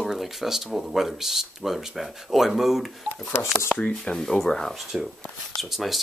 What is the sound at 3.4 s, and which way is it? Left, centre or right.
Speech, left.